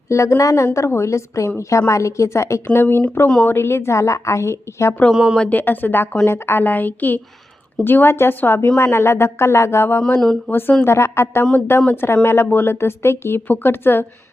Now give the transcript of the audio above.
लग्नानंतर होईलच प्रेम ह्या मालिकेचा एक नवीन प्रोमो रिलीज झाला आहे. ह्या प्रोमोमध्ये असं दाखवण्यात आलं आहे की जीवाच्या स्वाभिमानाला धक्का लागावा म्हणून वसुंधरा आता मुद्दामच रम्याला बोलत असते की फुकटचं.